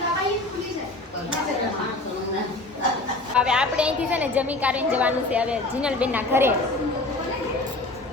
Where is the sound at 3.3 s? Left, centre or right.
Centre.